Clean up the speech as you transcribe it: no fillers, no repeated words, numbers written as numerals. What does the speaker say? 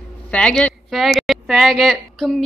Faggot, faggot, faggot. Come.